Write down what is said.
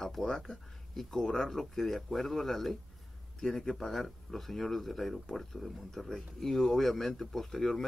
Apodaca y cobrar lo que de acuerdo a la ley tiene que pagar los señores del aeropuerto de Monterrey. Y obviamente posteriormente.